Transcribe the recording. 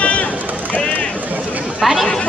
マリック。